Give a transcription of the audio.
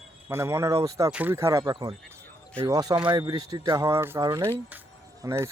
মানে মনের অবস্থা খুবই খারাপ এখন। এই অসময়ে বৃষ্টিটা হওয়ার কারণেই মানে এই।